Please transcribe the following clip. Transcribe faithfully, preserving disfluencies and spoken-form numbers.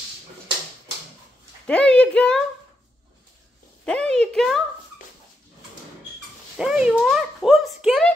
There you go. There you go. There you are. Whoops, get it?